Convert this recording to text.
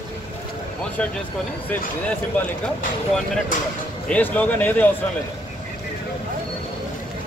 Phone shirt చేసుకొని same ఇదే సింబాలిక్గా ఒక 1 మినిట్ ఉండాలి. ఏ స్లోగన్ ఏది అవసరం లేదు.